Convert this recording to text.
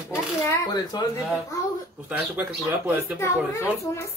Por el sol, dice. Pues también se puede calcular por el tiempo con el sol.